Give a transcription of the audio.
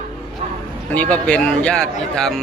นี่ก็เป็นญาติธรรม